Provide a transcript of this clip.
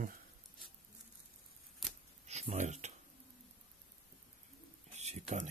Schneidet. Ich sehe gar nichts.